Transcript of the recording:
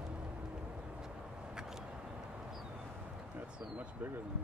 That's much bigger than.